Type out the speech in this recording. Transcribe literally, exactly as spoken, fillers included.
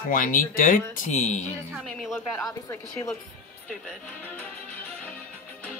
twenty thirteen. She's just trying to make me look bad, obviously, because she looks stupid.